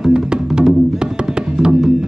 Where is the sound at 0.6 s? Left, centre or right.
Centre.